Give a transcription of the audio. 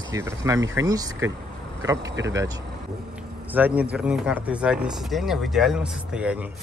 Литров на механической коробке передач. Задние дверные карты и заднее сиденье в идеальном состоянии.